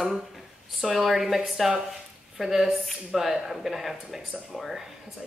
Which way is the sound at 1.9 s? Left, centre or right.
Centre.